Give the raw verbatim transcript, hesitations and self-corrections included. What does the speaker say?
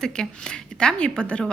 І там їй подарували.